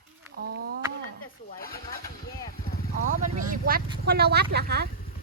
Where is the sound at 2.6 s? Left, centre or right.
Left.